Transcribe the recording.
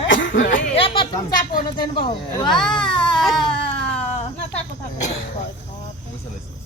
এবার তুমি চাপো না দেন বাহু। না, থাকো থাকো।